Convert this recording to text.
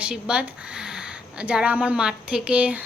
আশীর্বাদ। যারা আমার মাঠ থেকে।